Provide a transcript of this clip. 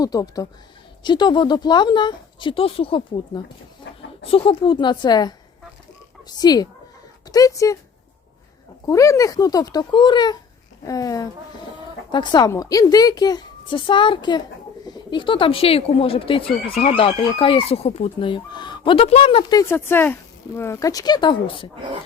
Тобто, чи то водоплавна, чи то сухопутна. Сухопутна — це всі птиці куриних, ну тобто кури, так само індики, цесарки. І хто там ще яку може птицю згадати, яка є сухопутною. Водоплавна птиця — це качки та гуси.